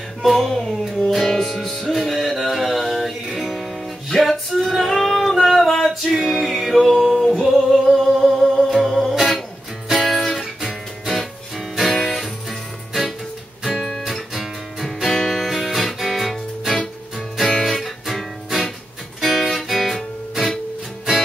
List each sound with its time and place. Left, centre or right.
0.4 s music: centre
4.6 s female singing: centre
8.5 s music: centre
19.5 s guitar: centre